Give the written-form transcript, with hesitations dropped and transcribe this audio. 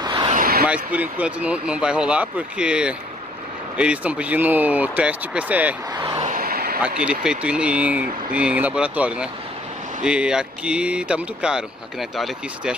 Mas por enquanto não vai rolar, porque eles estão pedindo teste PCR, aquele feito em laboratório, né? E aqui tá muito caro, aqui na Itália, aqui esse teste.